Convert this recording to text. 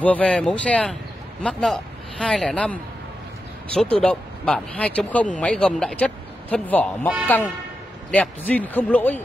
Vừa về mẫu xe mắc nợ 205, số tự động, bản 2.0, máy gầm đại chất, thân vỏ mọng căng, đẹp zin không lỗi.